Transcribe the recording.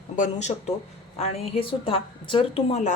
बनवू शकतो. आणि हे सुद्धा जर तुम्हाला